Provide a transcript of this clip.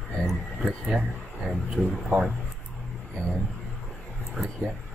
And click here and choose point and click here.